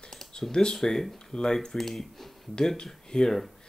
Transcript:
So this way, like we did here,